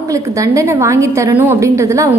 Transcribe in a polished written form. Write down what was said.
அவங்களுக்கு தண்டனை வாங்கி தரணும் அப்படின்றதுல அவங்க